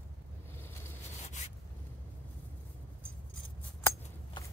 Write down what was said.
(no speech)